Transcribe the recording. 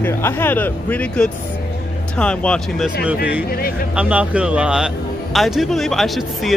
I had a really good time watching this movie. I'm not gonna lie. I do believe I should see